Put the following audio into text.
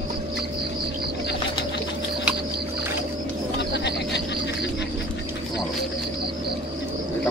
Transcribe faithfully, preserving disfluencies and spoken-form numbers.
Kita.